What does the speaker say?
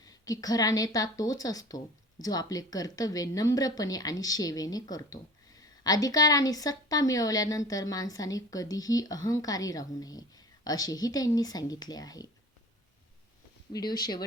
की खरा नेता तोच असतो जो आपले कर्तव्य नम्रपणे आणि सेवेने करतो. अधिकार आणि सत्ता मिळवल्यानंतर माणसाने कधीही अहंकारी राहू नये, असेही त्यांनी सांगितले आहे. व्हिडिओ शेवट.